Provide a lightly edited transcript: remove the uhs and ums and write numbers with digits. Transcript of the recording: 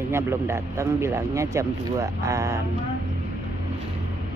Belum datang, bilangnya jam 2-an.